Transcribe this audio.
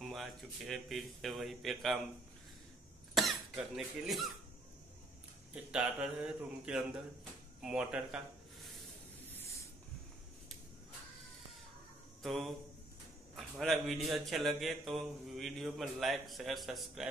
हम आ चुके हैं फिर से वहीं पे काम करने के लिए। स्टार्टर है रूम के अंदर मोटर का। तो हमारा वीडियो अच्छा लगे तो वीडियो में like share subscribe.